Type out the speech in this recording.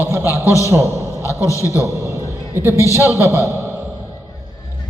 কথাটা আকর্ষিত, এটা বিশাল ব্যাপার।